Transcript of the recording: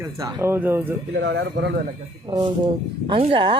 ಕೆಲಸ. ಹೌದೌದು. ಇಲ್ಲ, ಅವ್ರು ಯಾರು ಬರಲ್ಲ ಕೆಲಸ. ಹೌದೌದು, ಹಂಗ.